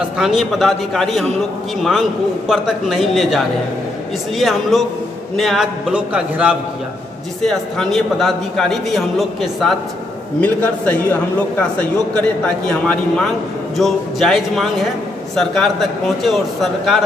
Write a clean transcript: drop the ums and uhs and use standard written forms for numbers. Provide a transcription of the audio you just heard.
स्थानीय पदाधिकारी हम लोग की मांग को ऊपर तक नहीं ले जा रहे हैं, इसलिए हम लोग ने आज ब्लॉक का घेराव किया, जिससे स्थानीय पदाधिकारी भी हम लोग के साथ मिलकर हम लोग का सहयोग करे, ताकि हमारी मांग जो जायज़ मांग है सरकार तक पहुंचे और सरकार।